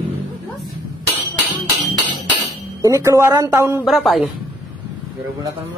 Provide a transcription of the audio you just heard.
Ini keluaran tahun berapa ini? 2018.